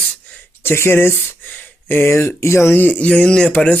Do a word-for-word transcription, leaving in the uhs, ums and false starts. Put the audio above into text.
Çekeriz. E, yayın, yayını yaparız.